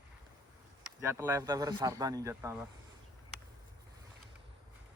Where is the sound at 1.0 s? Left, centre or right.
Centre.